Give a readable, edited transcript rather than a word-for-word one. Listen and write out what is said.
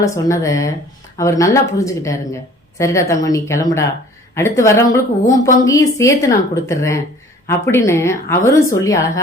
சொன்னதை அவர் நல்லா புரிஞ்சுக்கிட்டாருங்க. சரிடா தங்கம், நீ கிளம்புடா, அடுத்து வர்றவங்களுக்கு உன் பங்கையும் சேர்த்து நான் கொடுத்துட்றேன் அப்படின்னு அவரும் சொல்லி அழகா.